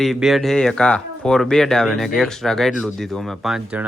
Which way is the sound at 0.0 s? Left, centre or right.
Centre.